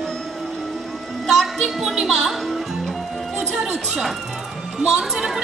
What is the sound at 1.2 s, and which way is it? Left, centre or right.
Music, centre.